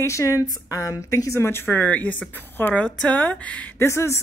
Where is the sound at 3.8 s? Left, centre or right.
Left.